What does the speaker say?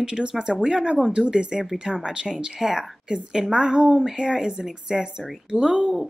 Introduce myself. We are not going to do this every time I change hair, because in my home, hair is an accessory. Blue.